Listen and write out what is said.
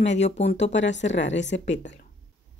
Medio punto para cerrar ese pétalo.